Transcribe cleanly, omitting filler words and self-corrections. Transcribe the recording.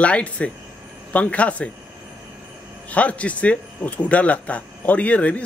Light से, पंखा से, हर चीज़ से उसको डर लगता है। और ये रेबीज।